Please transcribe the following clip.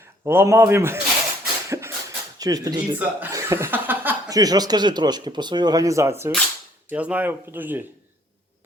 Ламав їм. Чуєш, підожди. Лица. Чуєш, розкажи трошки про свою організацію. Я знаю, підожди.